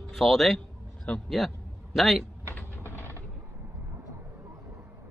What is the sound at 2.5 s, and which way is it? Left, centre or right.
Mechanisms, left.